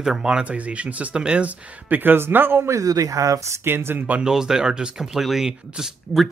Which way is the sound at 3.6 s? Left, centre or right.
Right.